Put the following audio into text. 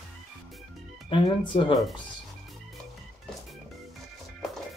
And the herbs.